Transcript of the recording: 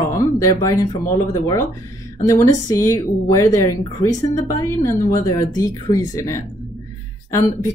They're buying from all over the world, and they want to see where they're increasing the buying and where they are decreasing it. And